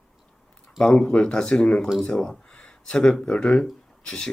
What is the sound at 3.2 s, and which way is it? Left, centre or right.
Speech, centre.